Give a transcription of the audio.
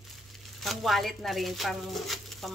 Pang wallet na rin, pang